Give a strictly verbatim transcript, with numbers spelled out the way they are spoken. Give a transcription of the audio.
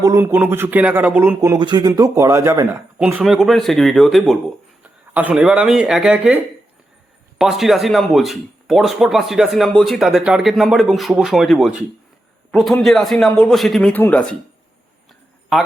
বলুন, কোনো কিছু কেনাকাটা বলুন, কোনো কিছুই কিন্তু করা যাবে না। কোন সময় করবেন সেটি ভিডিওতেই বলবো। আসুন, এবার আমি একে একে পাঁচটি রাশির নাম বলছি, পরস্পর পাঁচটি রাশির নাম বলছি, তাদের টার্গেট নাম্বার এবং শুভ সময়টি বলছি। প্রথম যে রাশির নাম বলবো সেটি মিথুন রাশি।